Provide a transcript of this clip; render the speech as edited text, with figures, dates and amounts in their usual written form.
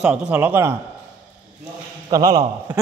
Xom tub xom hlob koj na, koj hlob los?